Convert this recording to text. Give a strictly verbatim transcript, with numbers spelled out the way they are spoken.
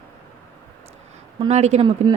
முன்னாடிக்கு நம்ம பின்ன.